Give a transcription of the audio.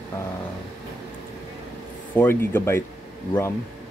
4 GB RAM.